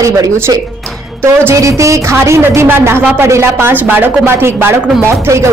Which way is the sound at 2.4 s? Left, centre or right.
Right.